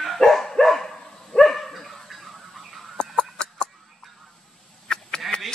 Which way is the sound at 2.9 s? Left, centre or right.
Left.